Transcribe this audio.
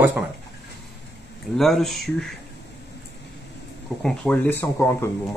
C'est pas mal. Là-dessus, qu'on pourrait le laisser encore un peu. Mais bon,